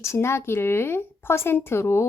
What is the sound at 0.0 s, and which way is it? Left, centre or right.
Speech, left.